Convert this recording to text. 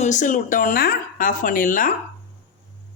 Whistle விட்டோன்னா of பண்ணிடலாம்.